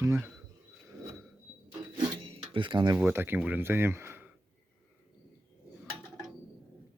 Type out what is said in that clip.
Pryskane było takim urządzeniem.